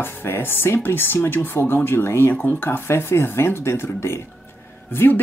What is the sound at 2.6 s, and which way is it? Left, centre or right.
Speech, left.